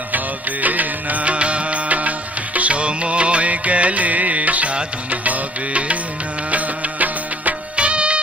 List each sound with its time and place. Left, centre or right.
0.6 s music: right
6.5 s music of bollywood: right
7.8 s music: right